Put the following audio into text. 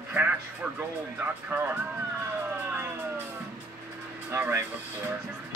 Cashforgold.com. All right, we're poor.